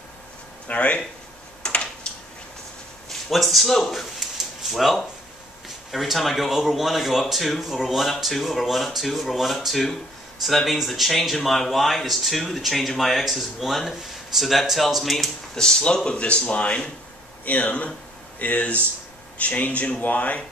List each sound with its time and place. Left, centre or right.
0.7 s speech: left
3.1 s speech: centre
15.5 s speech: centre; by 20.4 s left